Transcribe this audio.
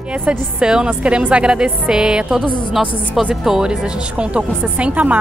Essa edição nós queremos agradecer a todos os nossos expositores. A gente contou com 60